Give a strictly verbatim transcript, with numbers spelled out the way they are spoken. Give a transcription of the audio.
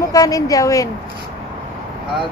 Kan in Jawin.